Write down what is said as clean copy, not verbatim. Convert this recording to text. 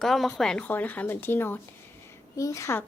ก็เอามาแขวนคอนะคะเหมือนที่นอน นี่ค่ะ